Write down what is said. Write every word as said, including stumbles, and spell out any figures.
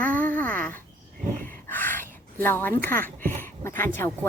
ร้อนค่ะ มาทานเฉาก๊วย